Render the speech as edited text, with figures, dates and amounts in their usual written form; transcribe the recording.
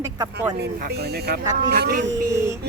เป็นกระป่น ผักอะไรนะครับ ผักลิ้นปี